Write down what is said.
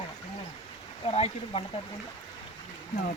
రాయచూరు బండ తట్టుకుంటే.